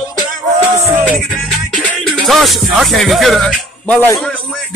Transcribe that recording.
Tasha, I can't even get her. My light.